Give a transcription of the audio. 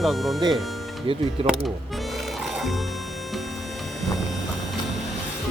그런데 얘도 있더라고.